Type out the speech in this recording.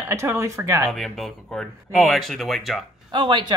I totally forgot. Oh, the umbilical cord. Oh, actually the white jaw. Oh, white jaw.